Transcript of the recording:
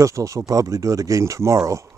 Crystals will probably do it again tomorrow.